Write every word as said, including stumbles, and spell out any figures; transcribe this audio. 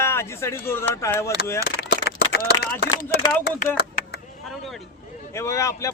आजीसाठी जोरदार टाळ्या वाजवूया. अं, आजी, तुमचं गाव कोणतं? हरवडेवाडी. हे बघा, आपल्या.